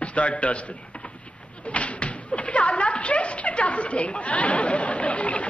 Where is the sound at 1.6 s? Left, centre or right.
Left.